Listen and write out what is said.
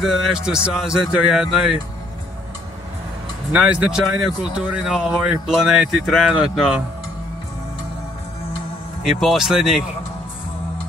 Da nešto saznate o jednoj najznačajnijoj kulturi na ovoj planeti trenutno i poslednjih.